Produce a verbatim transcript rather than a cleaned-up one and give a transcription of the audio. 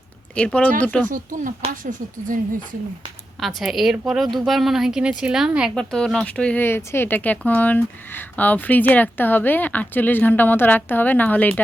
এরপরেও দুটো সত্তর না পাঁচশো সত্তর জানি হয়েছিল। আচ্ছা, এরপরেও দুবার মনে হয় কিনেছিলাম, একবার তো নষ্টই হয়েছে। এটাকে এখন ফ্রিজে রাখতে হবে, আটচল্লিশ ঘন্টা মতো রাখতে হবে, না হলে এটা।